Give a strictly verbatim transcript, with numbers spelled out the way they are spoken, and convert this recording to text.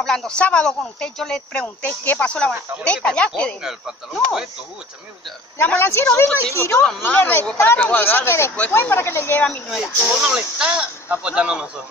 Hablando sábado con usted, yo le pregunté qué pasó la usted callaste de El pantalón No. puesto, Hugo, chamigo, ya. La ambulanciero vino y giró y le retaron, dice que después para que le lleve a mi nuera. Vos no le estás apoyando a nosotros.